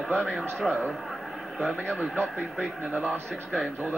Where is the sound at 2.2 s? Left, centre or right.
Right.